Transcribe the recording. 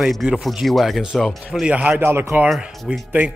A beautiful G-Wagon. So definitely a high dollar car. We thank